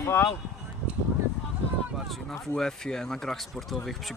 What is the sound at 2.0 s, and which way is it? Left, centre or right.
Speech, centre.